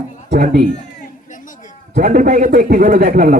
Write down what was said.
Jonty, জন্টির পায়ে কিন্তু একটি গোলও দেখলাম না।